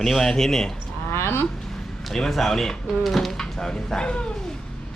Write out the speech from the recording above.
วันนี้วันอาทิตย์นี่ สาม วันนี้วันเสาร์นี่ อืม เสาร์ที่3